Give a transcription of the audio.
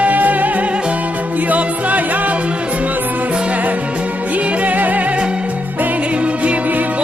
Yoksa yalnız mısın sen yine benim gibi?